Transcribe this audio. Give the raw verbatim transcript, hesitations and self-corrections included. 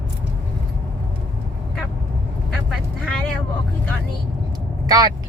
กับกับปัญหาแล้วบอกคือตอนนี้ ก็